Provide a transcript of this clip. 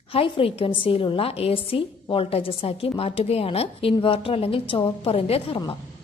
High ഫ്രീക്വൻസിയിലുള്ള AC voltages ആക്കി മാറ്റുകയാണ് inverter അല്ലെങ്കിൽ ചോപ്പറിന്റെ ധർമ്മം.